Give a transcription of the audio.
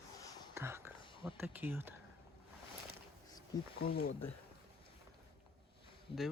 Так, от такий от. З-під колоди.